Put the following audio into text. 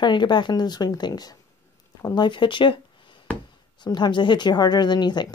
Trying to get back into the swing of things. When life hits you, sometimes it hits you harder than you think.